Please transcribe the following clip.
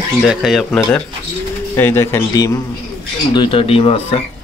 দেখাই আপনাদের। এই দেখেন ডিম, দুইটা ডিম আছে।